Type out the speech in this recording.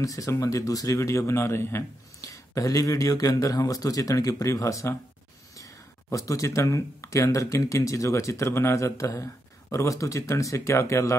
से संबंधित दूसरी वीडियो बना रहे हैं। पहली वीडियो के अंदर हम वस्तु चित्रण की परिभाषा, वस्तु चित्रण के अंदर किन किन चीज़ों का चित्र बनाया जाता है और वस्तु चित्रण से क्या क्या लाभ।